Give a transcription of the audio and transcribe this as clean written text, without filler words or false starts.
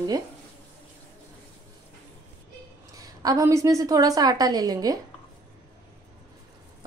अब हम इसमें से थोड़ा सा आटा ले लेंगे।